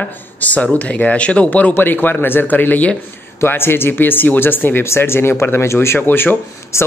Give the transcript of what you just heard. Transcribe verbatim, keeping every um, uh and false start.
શરૂ થઈ ગયા છે. તો ઉપર ઉપર એકવાર નજર કરી લઈએ તો આ છે જીપીએસસી ઓજસની વેબસાઇટ, જેની ઉપર તમે જોઈ શકો છો.